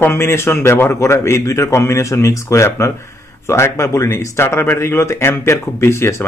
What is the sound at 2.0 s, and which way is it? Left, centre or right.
Speech, left.